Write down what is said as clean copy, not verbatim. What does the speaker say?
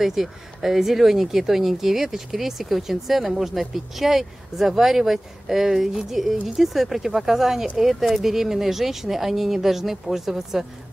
Эти зелененькие тоненькие веточки, листики очень ценны, можно пить чай, заваривать. Единственное противопоказание – это беременные женщины, они не должны пользоваться.